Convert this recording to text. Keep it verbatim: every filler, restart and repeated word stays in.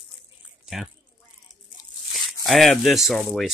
Okay. I have this all the way.